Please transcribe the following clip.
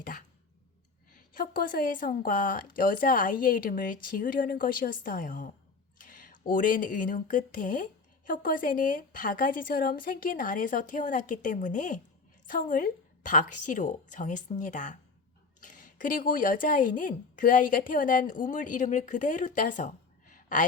혁거세의 성과 여자아이의 이름을 지으려는 것이었어요. 오랜 의논 끝에 혁거세는 바가지처럼 생긴 알에서 태어났기 때문에 성을 박씨로 정했습니다. 그리고 여자아이는 그 아이가 태어난 우물 이름을 그대로 따서.